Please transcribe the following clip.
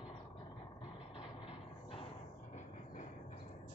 (no speech)